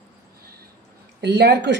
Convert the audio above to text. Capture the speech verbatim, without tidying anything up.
എല്ലാവർക്കും.